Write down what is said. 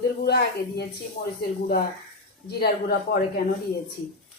হলুদের গুঁড়া আগে দিয়েছি, মরিচের গুঁড়া, জিরার গুঁড়া পরে কেন দিয়েছি?